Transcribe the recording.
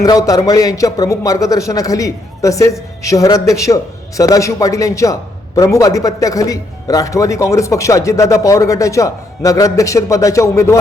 राव तारमाळे यांच्या प्रमुख मार्गदर्शनाखाली तसेच शहराध्यक्ष सदाशिव पाटील यांच्या प्रमुख आधिपत्याखाली राष्ट्रवादी काँग्रेस पक्ष अजितदादा पवार गटाच्या नगराध्यक्षपदाच्या उमेदवार.